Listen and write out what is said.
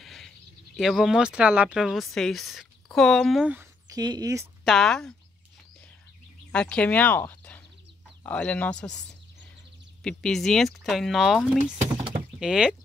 E eu vou mostrar lá pra vocês como que está aqui a minha horta. Olha nossas pipizinhas que estão enormes. Eita!